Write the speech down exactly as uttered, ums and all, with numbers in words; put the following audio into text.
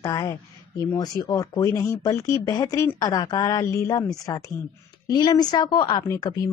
है। ये मौसी और कोई नहीं बल्कि बेहतरीन अदाकारा लीला मिश्रा थीं। लीला मिश्रा को आपने कभी।